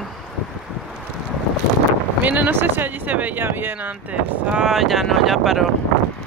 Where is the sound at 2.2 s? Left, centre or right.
Right.